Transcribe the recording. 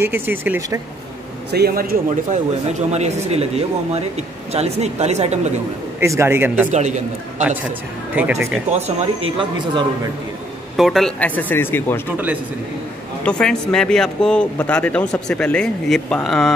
ये किस चीज़ की लिस्ट है? सही, हमारी जो मॉडिफाई हुए हैं, जो हमारी एसेसरी लगी है, वो हमारे 40 नहीं 41 आइटम लगे हुए हैं इस गाड़ी के अंदर। इस गाड़ी के अंदर। अच्छा, ठीक है, ठीक है। कॉस्ट हमारी 1,20,000 रुपये बैठती है टोटल एसेसरीज की cost. Total accessory. तो फ्रेंड्स मैं भी आपको बता देता हूँ, सबसे पहले ये।